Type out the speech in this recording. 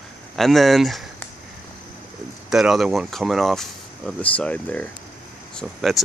And then that other one coming off of the side there. So that's it.